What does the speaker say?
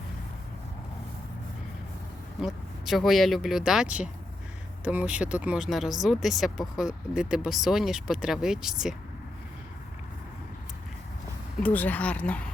От чого я люблю дачі, тому що тут можна роззутися, походити босоніж по травичці. Дуже гарно.